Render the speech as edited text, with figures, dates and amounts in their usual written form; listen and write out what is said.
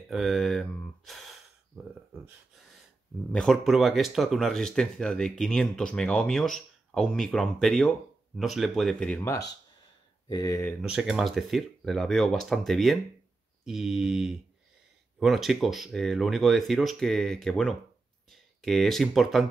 Mejor prueba que esto, que una resistencia de 500 megaohmios a un microamperio no se le puede pedir más. No sé qué más decir, le la veo bastante bien. Y bueno, chicos, lo único deciros que bueno, que es importante.